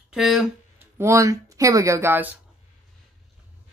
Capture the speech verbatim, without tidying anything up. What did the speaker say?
Two, one. Here we go, guys.